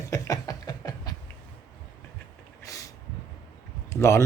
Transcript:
หลอน